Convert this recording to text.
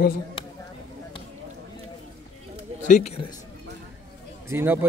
Si quieres. Si no, pues.